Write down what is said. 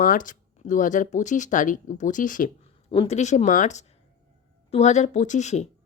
March 2025 তারিখ 25-এ, 29শে March 2025-এ।